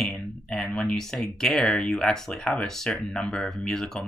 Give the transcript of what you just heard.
And when you say Gare, you actually have a certain number of musical